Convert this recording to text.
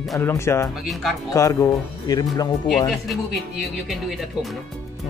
Ano lang siya, Maging cargo. Cargo, i-remove lang upuan. You just remove it. You can do it at home, no?